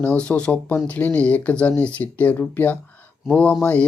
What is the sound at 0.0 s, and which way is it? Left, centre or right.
Speech, centre.